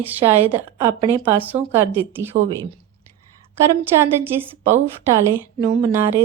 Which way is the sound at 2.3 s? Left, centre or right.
Right.